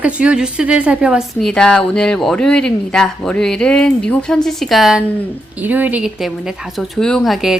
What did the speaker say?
주요 뉴스들 살펴봤습니다. 오늘 월요일입니다. 월요일은 미국 현지 시간 일요일이기 때문에 다소 조용하게